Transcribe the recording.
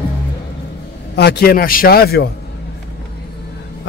Aqui é na chave, ó.